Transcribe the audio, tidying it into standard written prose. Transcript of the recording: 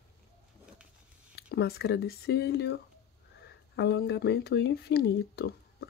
Máscara de cílio, alongamento infinito.